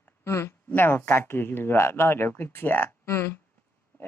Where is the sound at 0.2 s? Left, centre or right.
Left.